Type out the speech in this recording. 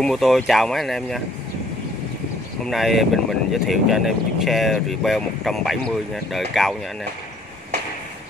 Mô tô chào mấy anh em nha. Hôm nay bên mình giới thiệu cho anh em chiếc xe Rebel 170 nha, đời cao nha anh em.